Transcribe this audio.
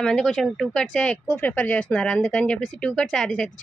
మంది కొంచెం two cuts ఎక్కువ ప్రిఫర్ చేస్తున్నారు. అందుకని చెప్పేసి టూ కట్ శారీస్ అయితే.